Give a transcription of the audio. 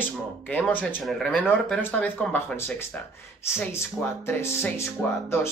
Mismo que hemos hecho en el re menor, pero esta vez con bajo en sexta. 6, 4, 3, 6, 4, 2,